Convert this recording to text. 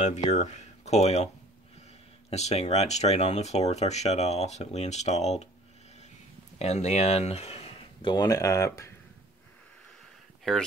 Of your coil. It's sitting right straight on the floor with our shutoff that we installed. And then going up, here's